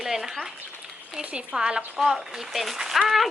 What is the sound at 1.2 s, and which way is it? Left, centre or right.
Speech, right.